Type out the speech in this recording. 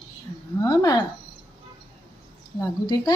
हा बाळा, लागू दे का?